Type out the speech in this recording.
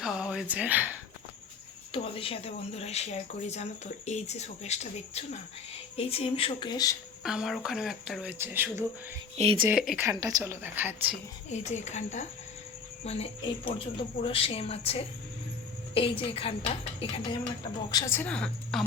খাওয়া হয়েছে। তোমাদের সাথে বন্ধুরা শেয়ার করি, জানো তো, এই যে শোকেসটা দেখছো না, এই সেম শোকেস আমার ওখানেও একটা রয়েছে। শুধু এই যে এখানটা, চলো দেখাচ্ছি, এই যে এখানটা মানে এই পর্যন্ত পুরো সেম আছে। এই যে এখানটা যেমন একটা বক্স আছে না,